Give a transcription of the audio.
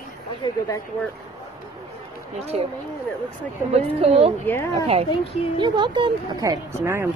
I'm gonna go back to work. Me too. Oh man, it looks like the It looks cool. Yeah. Okay. Thank you. You're welcome. Okay, so now I'm